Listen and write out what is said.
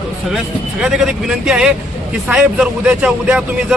सगळ्यात एक विनंती आहे की साहेब, जर उद्याच्या उद्या तुम्ही जर